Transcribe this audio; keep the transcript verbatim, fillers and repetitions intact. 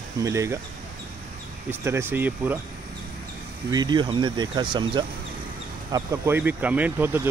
मिलेगा। इस तरह से ये पूरा वीडियो हमने देखा, समझा। आपका कोई भी कमेंट हो तो।